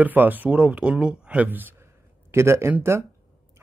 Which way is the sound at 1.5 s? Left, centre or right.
Right.